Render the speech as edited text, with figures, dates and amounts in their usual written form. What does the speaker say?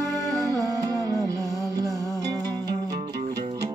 La la la la.